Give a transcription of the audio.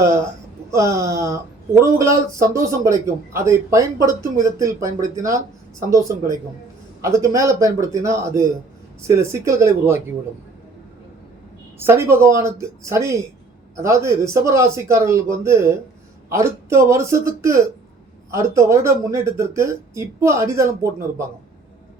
உறவுகளால் சந்தோஷம் கிடைக்கும். அதை பயன்படுத்தும் விதத்தில் பயன்படுத்தினால் சந்தோஷம் கிடைக்கும். அதுக்கு மேலே பயன்படுத்தினால் அது சில சிக்கல்களை உருவாக்கிவிடும். சனி பகவானுக்கு சனி, அதாவது ரிஷப ராசிக்காரர்களுக்கு வந்து அடுத்த வருஷத்துக்கு அடுத்த வருட முன்னேற்றத்திற்கு இப்போ அடித்தளம் போட்டுன்னு இருப்பாங்க.